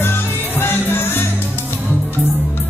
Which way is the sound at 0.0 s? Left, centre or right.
Left.